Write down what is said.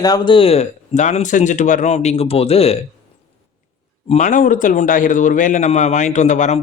ஏதாவது தானம் செஞ்சுட்டு வர்றோம் அப்படிங்கும்போது மன உறுத்தல் உண்டாகிறது. ஒருவேளை நம்ம வாங்கிட்டு வந்த வரம்.